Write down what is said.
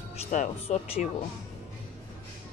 Šta je ovo? Sočivo.